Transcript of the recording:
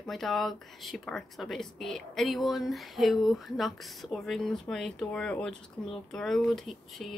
My dog, she barks at basically anyone who knocks or rings my door or just comes up the road. She